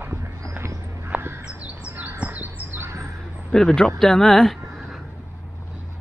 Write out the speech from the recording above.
Bit of a drop down there.